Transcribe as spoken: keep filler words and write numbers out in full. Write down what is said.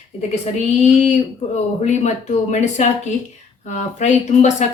ಇದಕ್ಕೆ ಸರೀ ಹುಳಿ ಮತ್ತು ಮೆಣಸು ಹಾಕಿ ಫ್ರೈ ತುಂಬ.